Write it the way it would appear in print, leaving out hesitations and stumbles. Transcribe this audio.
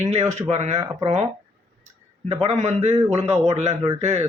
நீங்களே யோசிச்சு பாருங்கள். அப்புறம் இந்த படம் வந்து ஒழுங்காக ஓடலைன்னு சொல்லிட்டு.